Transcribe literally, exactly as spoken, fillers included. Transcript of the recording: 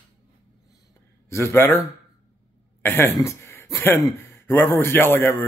Is this better? And then whoever was yelling at me